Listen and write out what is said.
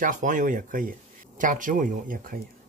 加黄油也可以，加植物油也可以。